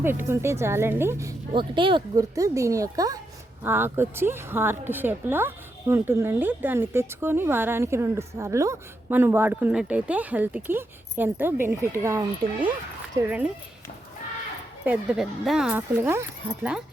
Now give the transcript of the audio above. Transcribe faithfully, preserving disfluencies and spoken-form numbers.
పెట్టుకుంటే చాలండి. ఒకటే ఒక గుర్తు, దీని యొక్క ఆకొచ్చి హార్ట్ షేప్లో ఉంటుందండి. దాన్ని తెచ్చుకొని వారానికి రెండు సార్లు మనం వాడుకున్నట్టయితే హెల్త్కి ఎంతో బెనిఫిట్గా ఉంటుంది. చూడండి, పెద్ద పెద్ద ఆకులుగా అట్లా.